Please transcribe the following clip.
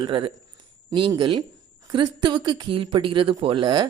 சொல்றாரு, நீங்கள் கிறிஸ்துவுக்கு கீழ்ப்படுகிறது போல.